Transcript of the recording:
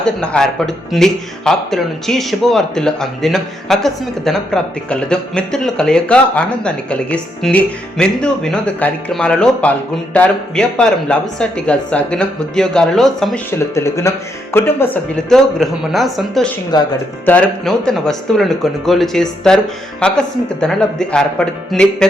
ఆదరణ ఏర్పడుతుంది. ఆప్తుల నుంచి శుభవార్తలు అందిన ఆకస్మిక ధనప్రాప్తి కలదు. మిత్రుల కలయిక ఆనందాన్ని కలిగిస్తుంది. విందు వినోద కార్యక్రమాలలో పాల్గొంటారు. వ్యాపారం లాభసాటిగా సాగున. ఉద్యోగాలలో సమస్యలు తొలగున. కుటుంబ సభ్యులతో గృహమున సంతోషంగా గడుపుతారు. నూతన వస్తువులను కొనుగోలు చేస్తారు. ఆకస్మిక ధనలబ్ధి ఏర్పడుతుంది.